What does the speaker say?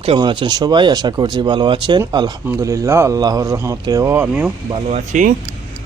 কেমন আছেন সবাই? আশা করছি ভালো আছেন। আলহামদুলিল্লাহ, আল্লাহর রহমতেও আমিও ভালো আছি।